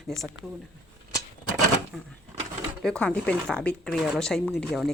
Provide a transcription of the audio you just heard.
เดี๋ยวสักครู่นะคะ ด้วยความที่เป็นฝาบิดเกลียวเราใช้มือเดียวใน